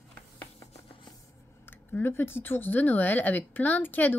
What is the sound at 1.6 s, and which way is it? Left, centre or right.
A woman's voice, left.